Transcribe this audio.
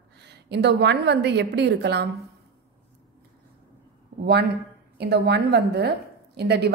இந்த 1 வந்து எப்படி இருக்கலாம்? 1, இந்த 1 வந்து இந்த.